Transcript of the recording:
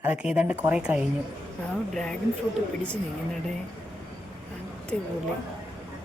അതൊക്കെ ഏതാണ്ട് കുറേ കഴിഞ്ഞു. ആ ഡ്രാഗൺ ഫ്രൂട്ട് പിടിച്ച് നിൽക്കുന്നുണ്ടേ, അടിപൊളി.